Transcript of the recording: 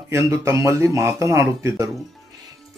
ಎಂದು ತಮ್ಮಲ್ಲಿ ಮಾತನಾಡುತ್ತಿದ್ದರು.